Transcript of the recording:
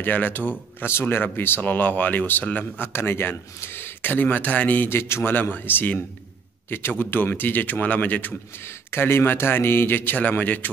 Jaalatu Rasuulli Rabbii sallallahu alaihi wasallam akkana jedhan: kalimataanii, jechuma lama, isiin jecha guddoo miti, jechuma lama jechuun, kalimataanii, jecha lama jechuun.